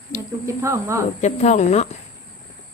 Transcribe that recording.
ยาจุกเจ็บท้องบ่ ลูกเจ็บท้องเนาะ